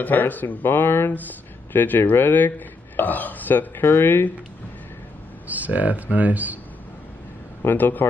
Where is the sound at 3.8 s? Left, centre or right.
Left.